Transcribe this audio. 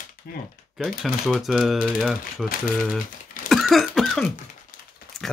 Ja. Kijk, zijn een soort, ja, soort.